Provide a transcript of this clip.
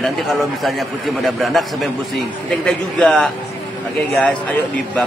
Nanti kalau misalnya kucing pada beranak, siapa yang pusing? Kita juga. Oke guys, ayo di.